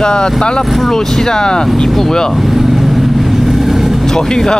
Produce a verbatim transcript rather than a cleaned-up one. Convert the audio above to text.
딸랏풀로 시장 입구고요. 저희가.